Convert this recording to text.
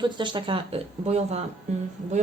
To też taka bojowa.